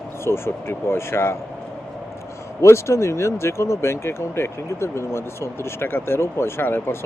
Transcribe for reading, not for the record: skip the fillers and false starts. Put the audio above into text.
64 পয়সা। Western union যে কোনো ব্যাংক অ্যাকাউন্টে 1 রিঙ্গিতের বিনিময়ে দিচ্ছে 29 টাকা 13 পয়সা, 2.5%